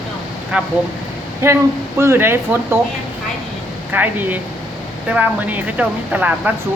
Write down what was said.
ครับผมแห่งปื้อใดฝนตก ขายดี ขายดี แต่ว่ามื้อนี้เขาเจ้ามีตลาดวันศุกร์